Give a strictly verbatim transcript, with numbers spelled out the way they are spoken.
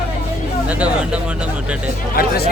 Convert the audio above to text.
ഇതൊക്കെ വീണ്ടും വീണ്ടും ഇട്ടിട്ട്. അടുത്ത.